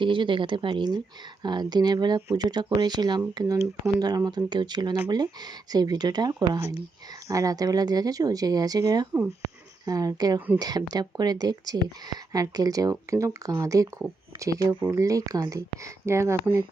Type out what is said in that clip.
কিছু দেখাতে পারিনি। আর দিনের বেলা পুজোটা করেছিলাম, কিন্তু ফোন ধরার মতন কেউ ছিল না বলে সেই ভিডিওটা আর করা হয়নি। আর রাতেরবেলা দেখেছো যে গেছে কীরকম, আর কীরকম ড্যাব ড্যাব করে দেখছে আর খেলছে, কিন্তু কাঁদে খুব, জেগে উঠলেই কাঁদে। যাই হোক, এখন।